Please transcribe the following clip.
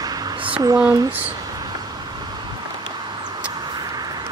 Swans.